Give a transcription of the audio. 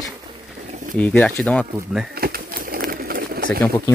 E gratidão a tudo, né? Isso aqui é um pouquinho.